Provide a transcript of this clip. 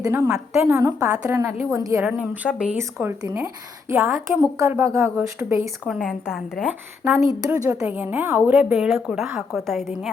ಇದನ್ನು ಮತ್ತೆ ನಾನು ಪಾತ್ರೆಯಲ್ಲಿ ಒಂದು 2 ನಿಮಿಷ ಬೇಯಿಸ್ಕೊಳ್ತೀನಿ. ಯಾಕೆ ಮುಕ್ಕಾಲು ಭಾಗ ಆಗೋಷ್ಟು ಬೇಯಿಸ್ಕೊಂಡೆ ಅಂತ ಅಂದರೆ, ನಾನು ಇದ್ರ ಜೊತೆಗೇ ಅವರೇ ಬೇಳೆ ಕೂಡ ಹಾಕೋತಾ ಇದ್ದೀನಿ.